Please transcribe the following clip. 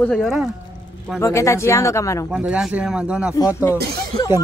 Puse a llorar. ¿Por qué está chillando, camarón? Cuando Yancy me mandó una foto que